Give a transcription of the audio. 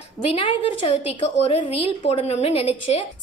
விநாயகர் சதுர்த்திக்கு ஒரு ரீல் போடணும்னு நினைச்சு.